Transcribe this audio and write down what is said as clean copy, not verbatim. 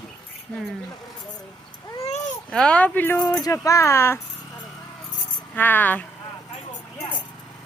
अ पिलू, झोपा. हा.